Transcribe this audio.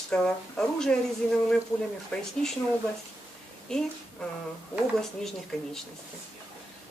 Оружия резиновыми пулями в поясничную область и в область нижних конечностей.